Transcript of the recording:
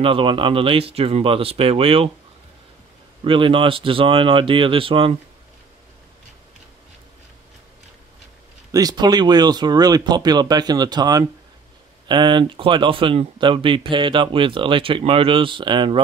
Another one underneath, driven by the spare wheel. Really nice design idea, this one. These pulley wheels were really popular back in the time, and quite often they would be paired up with electric motors and